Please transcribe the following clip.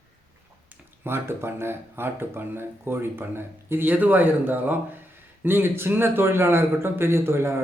மாட்டு பண்ணை, ஆட்டு பண்ணை, கோழி பண்ணை, இது எதுவாக இருந்தாலும் நீங்கள் சின்ன தொழிலாக இருக்கட்டும், பெரிய தொழிலாக.